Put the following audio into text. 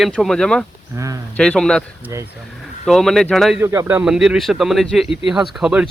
કેમ છો, મજામાં? હા. જય સોમનાથ. જય સોમનાથ. તો મને જણાવી દો કે આપણે આ મંદિર વિશે તમને જે ઇતિહાસ ખબર.